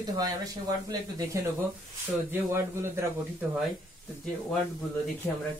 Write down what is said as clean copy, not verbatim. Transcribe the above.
হয়, আমরা সেই ওয়ার্ডগুলো একটু দেখে নেবো। তো যে ওয়ার্ডগুলো দ্বারা গঠিত হয়, তো যে ওয়ার্ডগুলো দেখি আমরা।